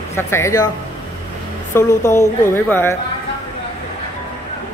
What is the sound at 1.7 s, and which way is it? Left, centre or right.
A woman's voice, centre.